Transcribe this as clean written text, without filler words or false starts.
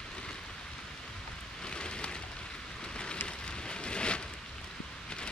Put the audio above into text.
(no speech)